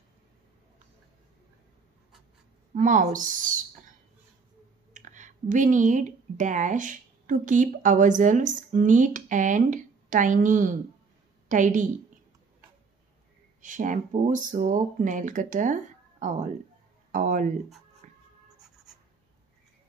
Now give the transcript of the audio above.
Mouse. We need dash to keep ourselves neat and tidy. Shampoo, soap, nail cutter, all. All.